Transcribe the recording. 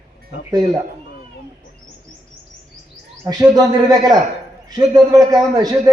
ತಪ್ಪೇ ಇಲ್ಲ. ಅಶುದ್ಧ ಒಂದು ಇರಬೇಕಲ್ಲ, ಶುದ್ಧದ ಬಳಿಕ ಒಂದು ಅಶುದ್ಧ.